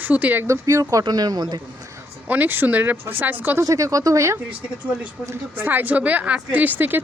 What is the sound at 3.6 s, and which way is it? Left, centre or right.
Speech, right.